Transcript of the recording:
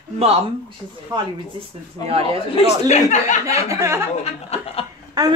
Mum, she's highly resistant to the idea, so we've got Lou doing it. And